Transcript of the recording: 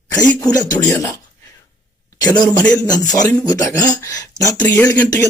ಕೈ ಕೂಡ ತೊಳೆಯಲ್ಲ. ಕೆಲವರು ಮನೆಯಲ್ಲಿ, ನಾನು ಫಾರಿನ್ ಹೋದಾಗ ರಾತ್ರಿ 7 ಗಂಟೆಗೆ.